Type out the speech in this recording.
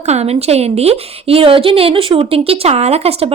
Comment చేయండి. ఈరోజు నేను షూటింగ్కి చాలా కష్టపడ్డాను.